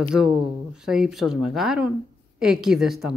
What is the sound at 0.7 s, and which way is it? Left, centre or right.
Speech, centre.